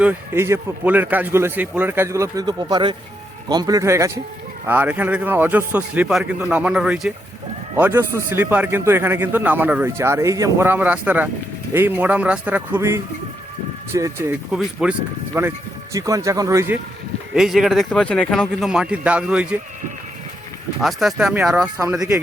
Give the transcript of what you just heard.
এই যে পোলের কাজগুলো, সেই পোলের কাজগুলো কিন্তু প্রপার হয়ে কমপ্লিট হয়ে গেছে। আর এখানে দেখতে পাচ্ছেন অজস্র স্লিপার কিন্তু নামানো রয়েছে, অজস্র স্লিপার কিন্তু এখানে কিন্তু নামানো রয়েছে। আর এই যে মোরাম রাস্তাটা, এই মোরাম রাস্তাটা খুবই খুবই পরিষ্কার, মানে চিকন চাকন রয়েছে। এই জায়গাটা দেখতে পাচ্ছেন, এখানেও কিন্তু মাটির দাগ রয়েছে। আস্তে আস্তে আমি আরও সামনের দিকে।